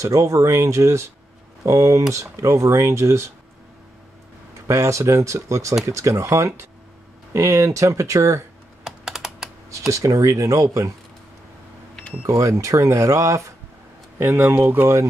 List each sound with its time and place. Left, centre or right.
0.0 s speech: right
4.6 s speech: right
8.8 s computer keyboard: centre
9.7 s speech: right
12.3 s speech: right